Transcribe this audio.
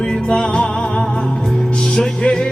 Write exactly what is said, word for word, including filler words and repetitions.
Війна, що є.